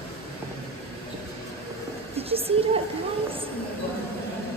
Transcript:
Did you see that, guys?